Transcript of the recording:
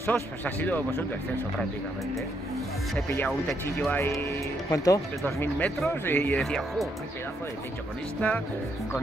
Sos, pues ha sido pues un descenso prácticamente. He pillado un techillo ahí. ¿Cuánto? De 2000 metros y decía, ¡jo, qué pedazo de techo con esta! Con